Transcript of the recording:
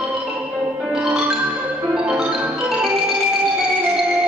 (no speech)